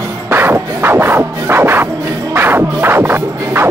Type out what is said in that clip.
(no speech)